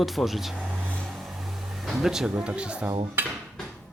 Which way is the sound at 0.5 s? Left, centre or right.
Centre.